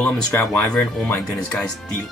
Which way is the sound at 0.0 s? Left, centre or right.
Left.